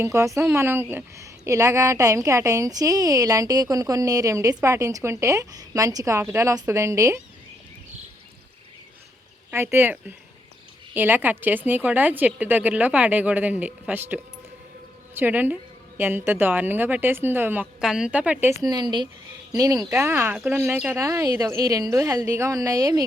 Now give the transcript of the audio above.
దీనికోసం మనం ఇలాగా టైం కేటాయించి ఇలాంటి కొన్ని కొన్ని రెమెడీస్ పాటించుకుంటే మంచి కాపుదల వస్తుందండి. అయితే ఇలా కట్ చేసినవి కూడా చెట్టు దగ్గరలో పాడేయకూడదండి. ఫస్ట్ చూడండి ఎంత దారుణంగా పట్టేసిందో, మొక్క అంతా పట్టేసిందండి. నేను ఇంకా ఆకులు ఉన్నాయి కదా, ఈ రెండు హెల్తీగా ఉన్నాయి.